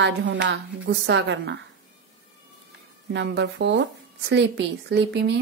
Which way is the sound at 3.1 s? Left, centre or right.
Right.